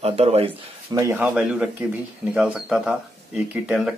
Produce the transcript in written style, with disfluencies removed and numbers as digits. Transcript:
Otherwise मैं यहाँ value रख के भी निकाल सकता था, ए की 10 रख।